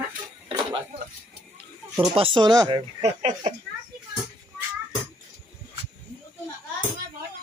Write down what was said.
Pero paso na.